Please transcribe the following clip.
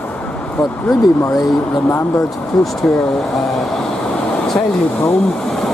But Ruby Murray remembered close to her childhood home.